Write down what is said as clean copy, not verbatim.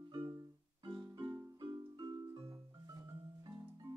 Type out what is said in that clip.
(no speech)